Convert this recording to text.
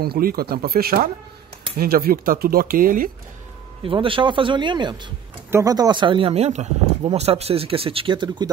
Concluir com a tampa fechada. A gente já viu que tá tudo ok ali. E vamos deixar ela fazer o alinhamento. Então, enquanto ela sai o alinhamento, vou mostrar pra vocês aqui essa etiqueta de cuidado.